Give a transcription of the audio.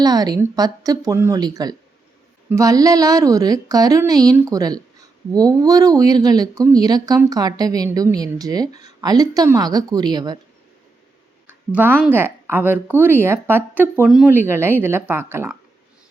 வள்ளலாரின் 10 பொன்மொழிகள். வள்ளலார் ஒரு கருணையின் குரல். ஒவ்வொரு உயிர்களுக்கும் இரக்கம் காட்ட வேண்டும் என்று அழுத்தமாக கூறியவர். வாங்க, அவர் கூறிய 10 பொன்மொழிகளை இதில் பார்க்கலாம்.